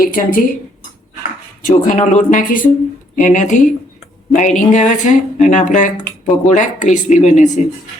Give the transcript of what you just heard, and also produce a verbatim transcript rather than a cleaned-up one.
એક ચમચી ચોખાનો લોટ નાખીશું, એનાથી બાઇન્ડિંગ આવે છે અને આપણા પકોડા ક્રિસ્પી બને છે.